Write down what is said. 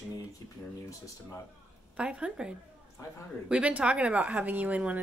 You need to keep your immune system up. 500. 500. We've been talking about having you in one of